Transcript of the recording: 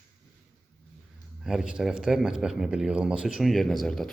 Hər iki tərəfdə mətbəx mebeli yığılması üçün yer nəzərdə tutulub.